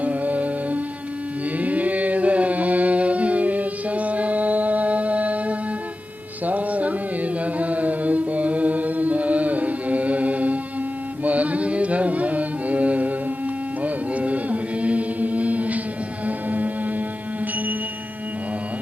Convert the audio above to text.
नि ध नि सा सा नि ध प म ग म नि ध म ग म ग रे सा.